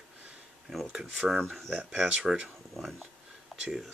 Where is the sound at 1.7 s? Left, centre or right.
Right.